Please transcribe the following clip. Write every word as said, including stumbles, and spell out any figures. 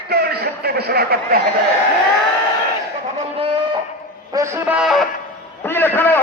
নিষিদ্ধ ঘোষণা করতে হবে। কথা বলবো, বেশিরভাগ বিল এখানে।